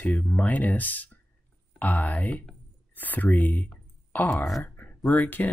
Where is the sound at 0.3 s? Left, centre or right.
Left.